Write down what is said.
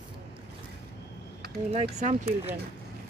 We like some children.